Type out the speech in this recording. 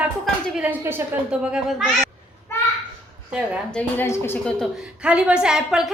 दाखवू का आमच्या विरांश कशा करतो? बघा बघ बघा, ते बघा आमच्या विरांश कसे करतो. खाली बस, ॲपल.